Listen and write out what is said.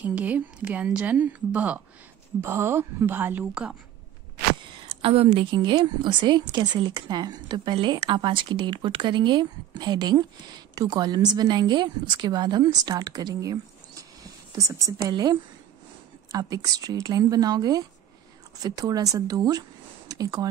देखेंगे व्यंजन भ, भ भालू का। अब हम देखेंगे उसे कैसे लिखना है। तो पहले आप आज की डेट पुट करेंगे, हेडिंग, 2 कॉलम्स बनाएंगे, उसके बाद हम स्टार्ट करेंगे। तो सबसे पहले आप एक स्ट्रेट लाइन बनाओगे, फिर थोड़ा सा दूर एक और।